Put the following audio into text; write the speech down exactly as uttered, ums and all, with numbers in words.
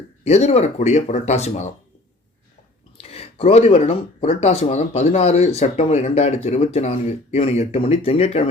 எதிர்வரக்கூடிய புரட்டாசி மாதம், குரோதி வருடம் புரட்டாசி மாதம் பதினாறு செப்டம்பர் இரண்டாயிரத்தி இருபத்தி நான்கு ஈவினிங் எட்டு மணி திங்கட்கிழமை.